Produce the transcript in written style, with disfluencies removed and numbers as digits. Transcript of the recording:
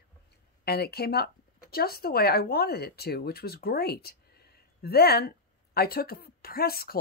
And it came out just the way I wanted it to, which was great. Then I took a press